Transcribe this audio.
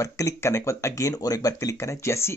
Click करने के बाद अगेन और एक बार क्लिक करना है। जैसे